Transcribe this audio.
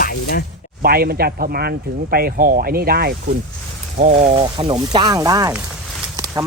นะ ใบมันจะประมาณถึงไปห่อไอ้นี่ได้คุณ ห่อขนมจ้างได้